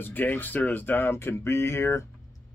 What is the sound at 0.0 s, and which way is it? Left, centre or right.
Speech, left.